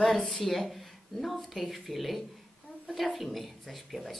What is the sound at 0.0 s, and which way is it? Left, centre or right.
Speech, centre.